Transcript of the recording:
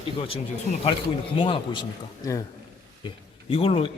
이거 지금 제가 손을 가리키고 있는 구멍 하나 보이십니까? 예. 예. 이걸로.